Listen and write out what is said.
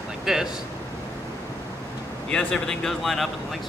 Like this. Yes, everything does line up and the links